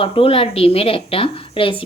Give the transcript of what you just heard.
পটল আর ডিমের একটা রেসিপি।